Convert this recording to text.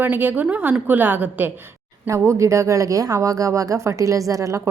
ಬೆಳವಣಿಗೆಗೂ ಅನುಕೂಲ ಆಗುತ್ತೆ. ನಾವು ಗಿಡಗಳಿಗೆ ಆವಾಗವಾಗ ಫರ್ಟಿಲೈಸರೆಲ್ಲ.